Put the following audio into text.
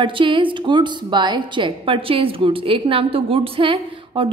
Purchased goods by cheque, purchased goods, एक नाम तो गुड्स है और।